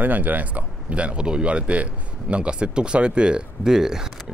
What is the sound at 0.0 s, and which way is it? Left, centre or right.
Speech, right.